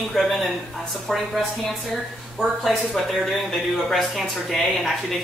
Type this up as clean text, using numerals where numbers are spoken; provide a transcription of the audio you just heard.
Ribbon and supporting breast cancer. Workplaces, what they're doing, they do a breast cancer day, and actually they